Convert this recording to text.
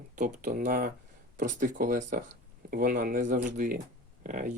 Тобто на простих колесах вона не завжди.